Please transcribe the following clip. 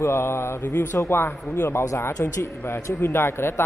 Vừa review sơ qua cũng như là báo giá cho anh chị về chiếc Hyundai Creta.